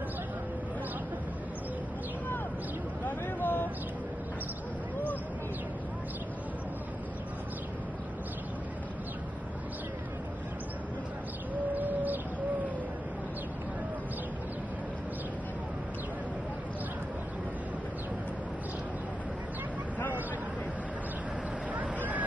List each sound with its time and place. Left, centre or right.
3.1 s a sound: left
11.7 s bird: right
21.7 s boat: right